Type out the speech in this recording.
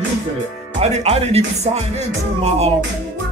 Using it. I didn't even sign into my.